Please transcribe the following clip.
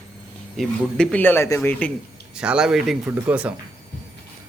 ఈ బుడ్డి పిల్లలు అయితే వెయిటింగ్, చాలా వెయిటింగ్ ఫుడ్ కోసం.